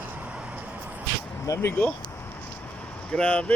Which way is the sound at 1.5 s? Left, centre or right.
Left.